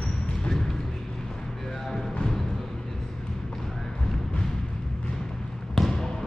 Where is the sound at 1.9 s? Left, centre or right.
Centre.